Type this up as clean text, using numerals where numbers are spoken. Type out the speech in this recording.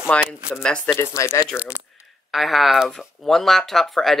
Mind the mess that is my bedroom. I have one laptop for editing.